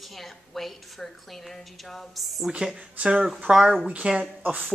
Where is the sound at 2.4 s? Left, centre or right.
Centre.